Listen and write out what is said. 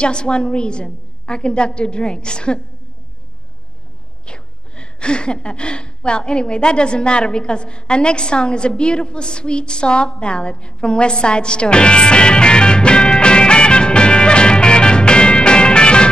Just one reason. Our conductor drinks. Well, anyway, that doesn't matter because our next song is a beautiful, sweet, soft ballad from West Side Story.